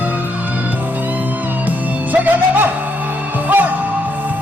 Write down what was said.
ช่วยกันได้ไหมไป